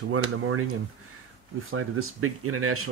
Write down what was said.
To 1 in the morning, and we fly to this big international